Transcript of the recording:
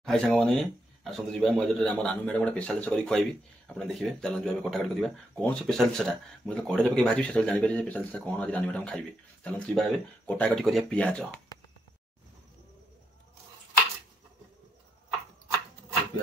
High ସାଙ୍ଗମାନେ, ଆସନ୍ତୁ ଯିବା। ମୁଁ ଆଜି ଆମ ରାନୁ ମ୍ୟାଡ଼ାମ ଗୋଟେ ସ୍ପେଶାଲ ଜିନିଷ କରି ଖୁଆଇବି, ଆପଣ ଦେଖିବେ। ଚାଲନ୍ତୁ ଯିବା, ଏବେ କଟାକଟି କରିବା। କ'ଣ ସେ ସ୍ପେଶାଲ ଜିନିଷଟା ମୁଁ ଯେତେବେଳେ କଡ଼େଇରେ ପକେଇ ଭାଜିବି, ସେତେବେଳେ ଜାଣିପାରିବେ ଯେ ସ୍ପେଶାଲ ଜିନିଷଟା କ'ଣ ଆଜି ରାନୁ ମ୍ୟାଡ଼ାମ ଖାଇବେ। ଚାଲନ୍ତୁ ଯିବା, ଏବେ କଟାକଟି କରିବା ପିଆଜ।